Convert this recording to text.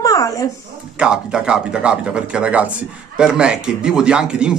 Male. Capita, capita, capita, perché ragazzi, per me che vivo anche di